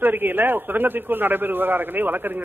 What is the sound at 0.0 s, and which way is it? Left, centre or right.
A man's voice, right.